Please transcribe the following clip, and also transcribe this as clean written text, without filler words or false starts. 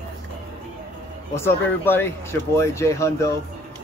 What's up, everybody? It's your boy Jay Hundo.